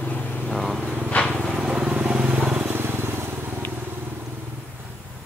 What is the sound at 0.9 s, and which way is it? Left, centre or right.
Vehicle, left.